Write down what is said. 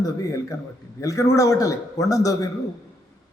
దొబ్బి ఎలుకను పట్టిండ్రు. ఎలుకను కూడా పట్టలే, కొండను దొబ్బిండ్రు.